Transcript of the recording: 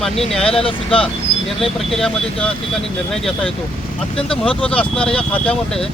माननीय न्यायालयाला सुद्धा निर्णय प्रक्रियामध्ये त्या ठिकाणी निर्णय देता येतो. अत्यंत महत्त्वाचं असणाऱ्या या खात्यामध्ये.